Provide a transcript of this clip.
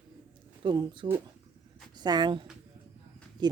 ต้มสุสาง